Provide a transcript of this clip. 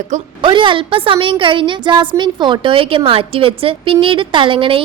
ഒരു അല്പസമയം കഴിഞ്ഞ് ജാസ്മിൻ ഫോട്ടോയൊക്കെ മാറ്റിവെച്ച് പിന്നീട് തലങ്ങണയും